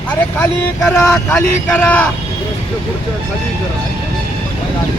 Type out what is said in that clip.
अरे खाली करा, खाली करा. खुर्च्या खाली करा.